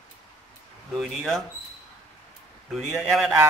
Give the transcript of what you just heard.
Đùi đĩa FSA.